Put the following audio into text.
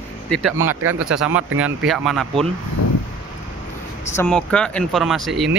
Tidak mengadakan kerjasama dengan pihak manapun. Semoga informasi ini.